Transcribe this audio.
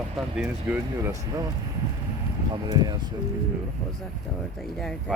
Uzaktan deniz görünüyor aslında ama kameraya yansıyor mu bilmiyorum. Uzakta orada ileride.